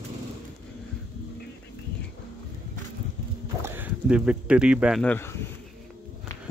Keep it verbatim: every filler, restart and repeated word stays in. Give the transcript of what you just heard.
The victory banner.